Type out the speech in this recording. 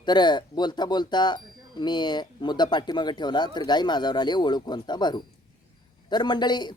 तर बोलता बोलता मी मुद्दा पाठीमागं ठेवला, तर गाई माझ्यावर आली, ओळख कोणता भरू. तर मंडळी.